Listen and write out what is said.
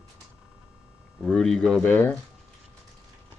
Rudy Gobert.